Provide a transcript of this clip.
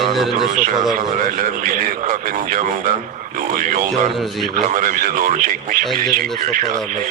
Ellerinde sopalar da var. Kamerayla bizi kafenin camından yoldan Gördüğünüz gibi. Kamera bize doğru çekmiş. Bizi Ellerinde çekiyor şu an. sopalarla.